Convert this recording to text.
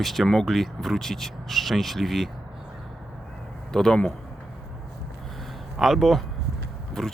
Byście mogli wrócić szczęśliwi do domu. Albo wrócić.